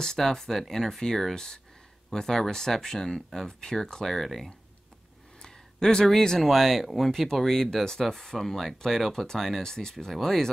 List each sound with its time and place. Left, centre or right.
0.2 s speech: centre
5.4 s a sound: centre
6.0 s speech: centre
6.4 s speech: centre